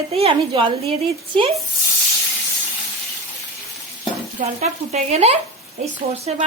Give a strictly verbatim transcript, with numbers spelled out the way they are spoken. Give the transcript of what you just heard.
আমি জল দিয়ে দিচ্ছি। জলটা ফুটে গেলে এই সর্ষে।